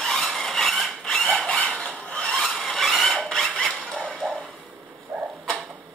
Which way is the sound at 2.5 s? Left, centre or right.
Centre.